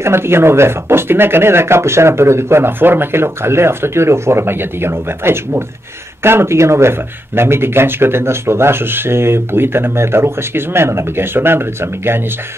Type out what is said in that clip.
Έκανα τη Γενοβέφα. Πώς την έκανα, είδα κάπου σε ένα περιοδικό ένα φόρμα και λέω: καλέ, αυτό τι ωραίο φόρμα για τη Γενοβέφα. Έτσι μου ήρθε. Κάνω τη Γενοβέφα. Να μην την κάνεις και όταν ήταν στο δάσος που ήταν με τα ρούχα σκισμένα, να μην κάνεις τον άντρα της, να μην κάνεις.